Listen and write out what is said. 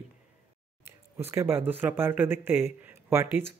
उसके बाद दूसरा पार्ट देखते हैं, what is.